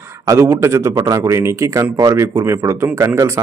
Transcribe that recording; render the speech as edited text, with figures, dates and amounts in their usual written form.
அது ஊட்டச்சத்து பற்றாக்குறையை நீக்கி கண் பார்வையை கூர்மைப்படுத்தும். கண்கள்.